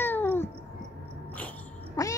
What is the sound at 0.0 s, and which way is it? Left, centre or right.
Cat, centre.